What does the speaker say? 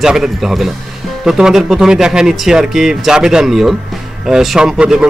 জাবেদা দিতে হবে না। তো তোমাদের প্রথমে দেখায় নিচ্ছি আর কি জাবেদার নিয়ম, সম্পদ এবং